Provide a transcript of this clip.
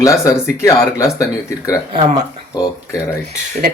Class அரிசிக்கு 6 class தண்ணி ஊற்றிருக்கிற. ஆமாம். Okay, right. இதை.